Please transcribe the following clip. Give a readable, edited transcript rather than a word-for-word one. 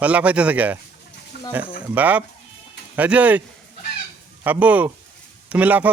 লাফাইতেছে কে? বাপ, এই যে আব্বু, তুমি লাফাও।